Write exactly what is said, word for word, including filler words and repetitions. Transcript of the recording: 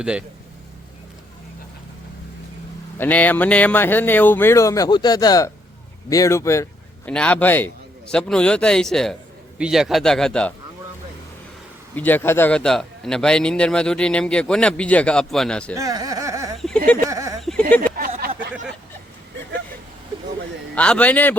બધાય. અને મને એમાં છે ને એવું મળ્યું, અમે હુતા હતા બેડ ઉપર અને આ ભાઈ સપનું જોતા હશે પીઝા ખાતા ખાતા, પીઝા ખાતા ખાતા, અને ભાઈ નીંદરમાં ઉઠીને એમ કે કોના પીઝા આપવાના છે? આ ભાઈને.